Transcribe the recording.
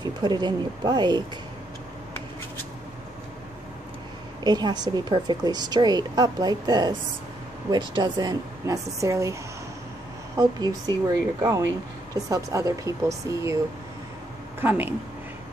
If you put it in your bike, it has to be perfectly straight up like this, which doesn't necessarily help you see where you're going, just helps other people see you coming.